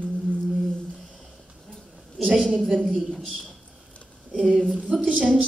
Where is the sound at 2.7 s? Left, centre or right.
Centre.